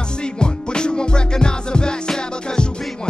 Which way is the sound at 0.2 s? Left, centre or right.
Left.